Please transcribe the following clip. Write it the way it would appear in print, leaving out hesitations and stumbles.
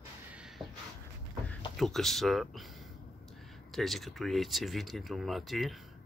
Тук са тези като яйцевидни домати.